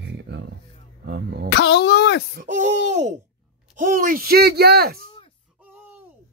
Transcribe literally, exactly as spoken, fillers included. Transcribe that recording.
L. I'm Kyle Lewis! Oh! Holy shit, yes!